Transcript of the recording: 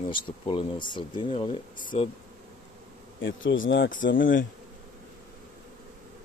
Nešto polena u sredini, ali sad je to znak za mene.